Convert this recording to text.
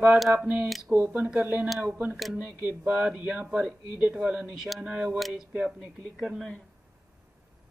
बाद आपने इसको ओपन कर लेना है। ओपन करने के बाद यहाँ पर एडिट वाला निशान आया हुआ है, इस पर आपने क्लिक करना है।